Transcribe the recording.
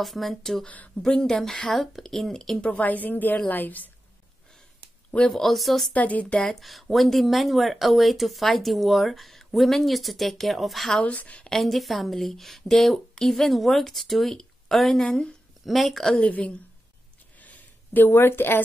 Government to bring them help in improvising their lives. We have also studied that when the men were away to fight the war, women used to take care of house and the family. They even worked to earn and make a living. They worked as